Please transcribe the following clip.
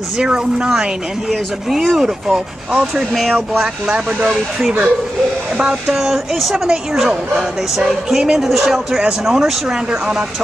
09, and he is a beautiful altered male black Labrador Retriever, about 7, 8 years old, they say. He came into the shelter as an owner surrender on October.